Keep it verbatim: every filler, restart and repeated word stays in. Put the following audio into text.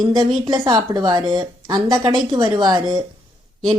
இந்த வீட்டில் சாப்பிடுவாரு, அந்த கடைக்கு வருவாரு. என்.